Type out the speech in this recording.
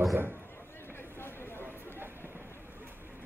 Sir.